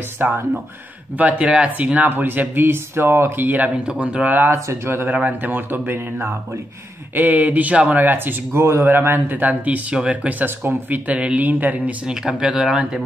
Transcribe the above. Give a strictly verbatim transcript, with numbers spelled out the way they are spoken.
Quest'anno. Infatti, ragazzi, il Napoli si è visto che ieri ha vinto contro la Lazio, ha giocato veramente molto bene il Napoli. E diciamo, ragazzi, godo veramente tantissimo per questa sconfitta dell'Inter, iniziano il campionato veramente.